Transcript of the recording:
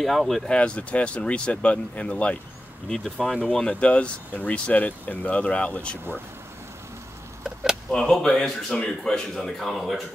The outlet has the test and reset button and the light. You need to find the one that does and reset it, and the other outlet should work. Well, I hope I answered some of your questions on the common electrical